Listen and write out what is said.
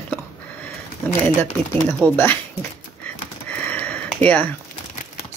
I'm gonna end up eating the whole bag. Yeah.